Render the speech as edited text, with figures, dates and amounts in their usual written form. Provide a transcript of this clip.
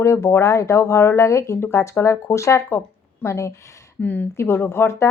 করে বড়া, এটাও ভালো লাগে, কিন্তু কাঁচকলার খোসার মানে কী বলবো ভর্তা।